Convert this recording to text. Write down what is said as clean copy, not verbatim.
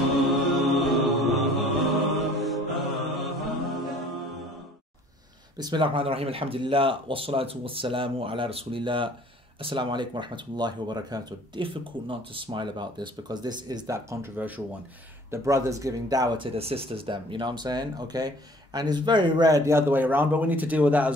Bismillah ar-Rahman ar-Rahim, alhamdulillah, wassalatu wassalamu ala rasulillah. Assalamu alaikum wa rahmatullahi wa barakatuh. Difficult not to smile about this because this is that controversial one. The brothers giving dawah to the sisters them, you know what I'm saying? Okay? And it's very rare the other way around, but we need to deal with that as